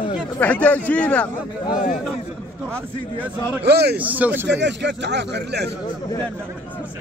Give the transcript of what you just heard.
محتاجينها. 76. علاش كتعاقر؟ علاش؟